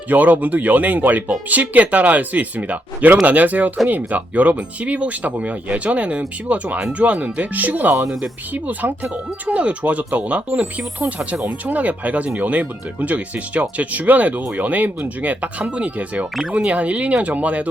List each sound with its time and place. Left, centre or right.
0.1 s speech: right
16.3 s speech: centre
16.6 s speech: right